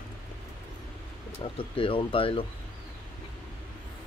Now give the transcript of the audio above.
Nó cực kỳ ôm tay luôn.